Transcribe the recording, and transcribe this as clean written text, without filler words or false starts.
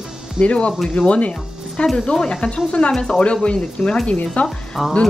내려와 보이길 원해요. 스타들도 약간 청순하면서 어려 보이는 느낌을 하기 위해서 눈.